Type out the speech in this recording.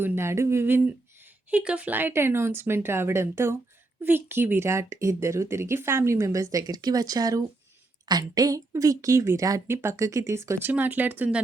ఉన్నాడు వివిన్. ఇక flight announcement రావడంతో విక్కీ, విరాట్ ఇద్దరూ తిరిగి ఫ్యామిలీ మెంబర్స్ దగ్గరికి వచ్చారు. అంటే విక్కీ విరాట్ని పక్కకి తీసుకొచ్చి మాట్లాడుతుందన్నమాట.